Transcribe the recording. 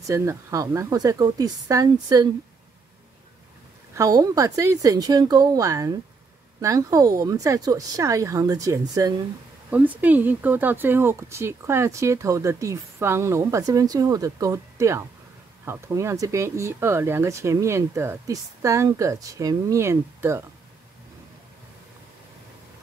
针了。好，然后再钩第三针。好，我们把这一整圈钩完，然后我们再做下一行的减针。我们这边已经钩到最后快要接头的地方了，我们把这边最后的钩掉。好，同样这边1、2两个前面的，第三个前面的。